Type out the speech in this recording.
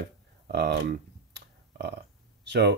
So